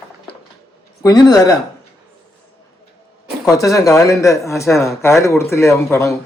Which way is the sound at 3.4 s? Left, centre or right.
Centre.